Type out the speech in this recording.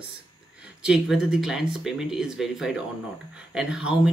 Check whether the client's payment is verified or not and how many.